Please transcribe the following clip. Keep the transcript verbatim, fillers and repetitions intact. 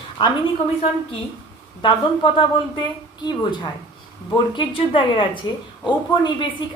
Amini commission কি? দাদন প্রথা বলতে কি বোঝায়? বর্গের দাগের আছে ঔপনিবেশিক।